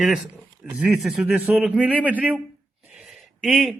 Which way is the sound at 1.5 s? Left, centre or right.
Right.